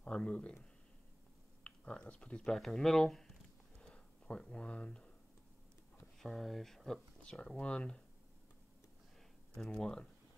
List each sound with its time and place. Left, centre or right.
0.0 s speech: centre
1.6 s speech: centre
2.5 s speech: centre
3.9 s a sound: centre
6.1 s speech: centre
7.2 s speech: centre
9.6 s speech: centre